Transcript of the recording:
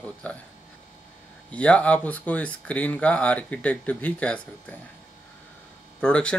होता है, या आप उसको स्क्रीन का आर्किटेक्ट भी कह सकते हैं। प्रोडक्शन।